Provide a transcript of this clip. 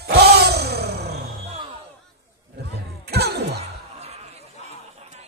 Terjadi keluar.